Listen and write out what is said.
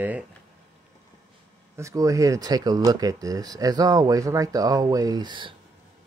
Let's go ahead and take a look at this. As always, I like to always